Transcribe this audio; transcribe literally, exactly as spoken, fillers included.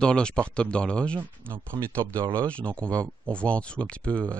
D'horloge par top d'horloge. Donc premier top d'horloge. Donc on va, on voit en dessous un petit peu.